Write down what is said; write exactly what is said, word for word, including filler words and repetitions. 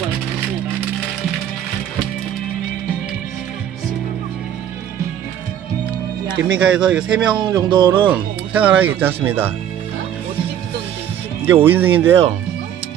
캠핑카에서 세 명 정도는 생활하기 괜찮습니다. 이게 오 인승인데요.